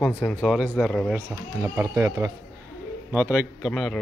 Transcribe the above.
Con sensores de reversa en la parte de atrás. No trae cámara de reversa.